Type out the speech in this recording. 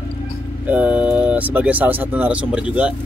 Sebagai salah satu narasumber juga.